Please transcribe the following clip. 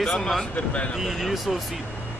Deze man die je hier zo ziet.